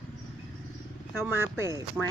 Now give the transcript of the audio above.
เรามาแปลกไหม